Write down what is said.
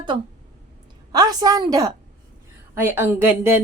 To? Ah, sanda. Ay, ang ganda.